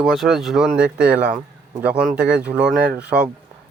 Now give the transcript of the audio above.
বছরের ঝুলন দেখতে এলাম, যখন থেকে ঝুলনের সব।